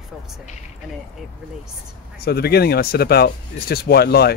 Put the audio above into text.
Felt it, and it released. So at the beginning I said about it's just white light.